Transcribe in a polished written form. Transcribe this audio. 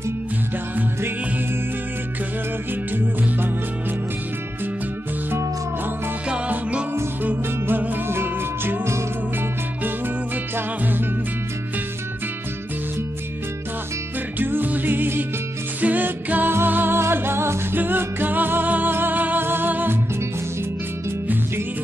Dari kehidupan, langkahmu menuju hutan. Tak peduli segala luka. Di